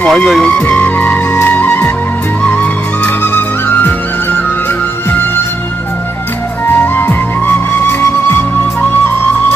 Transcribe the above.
Mọi người.